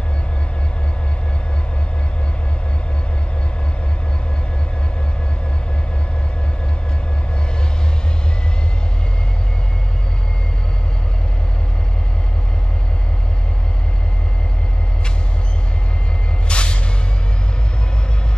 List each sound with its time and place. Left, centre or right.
16.4 s music: left